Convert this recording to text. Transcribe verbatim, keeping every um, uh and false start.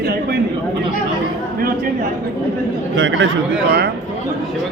అయిపోయింది, మీరు వచ్చేయండి. వెంకటేశ్వర.